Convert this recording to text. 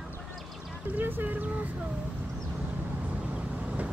El río se ve hermoso.